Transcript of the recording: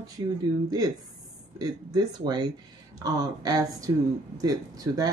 You do this way as to that.